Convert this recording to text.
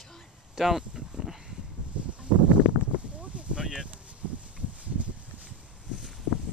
Don't. Not yet.